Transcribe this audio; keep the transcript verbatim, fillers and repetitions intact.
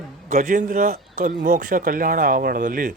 ಗಜೇಂದ್ರ ಕಲ್ ಮೋಕ್ಷ ಕಲ್ಯಾಣ ಆವರಣದಲ್ಲಿ.